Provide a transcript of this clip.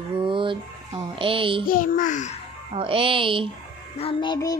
Good. Oh, A. Yema. Oh, A. Mama.